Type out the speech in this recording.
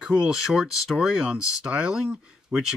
Cool short story on styling, which